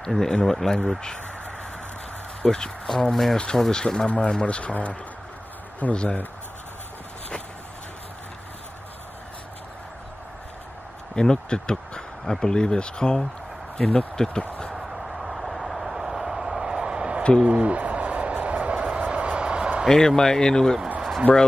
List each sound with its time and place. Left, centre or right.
0.0 s speech: centre
2.4 s speech: centre
3.1 s speech: centre
3.3 s speech: left
5.8 s speech: left
11.1 s speech: left
14.9 s vehicle: centre; by 17.2 s right
17.5 s a sound: right
19.9 s speech: centre